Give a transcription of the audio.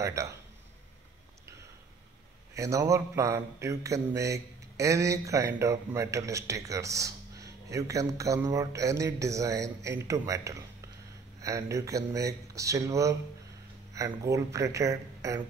Noida. In our plant, you can make any kind of metal stickers. You can convert any design into metal, and you can make silver and gold plated and